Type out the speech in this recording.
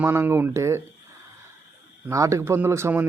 సమానంగా ఉంటే నాటుకు పందులకు సంబంధించి.